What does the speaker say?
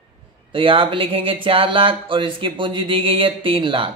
तो यहाँ पे लिखेंगे 4 लाख और इसकी पूंजी दी गई है 3 लाख।